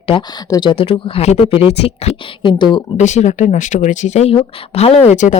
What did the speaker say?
তো যতটুকু খেতে পেরেছি, কিন্তু বেশিরভাগটাই নষ্ট করেছি। যাই হোক, ভালো হয়েছে।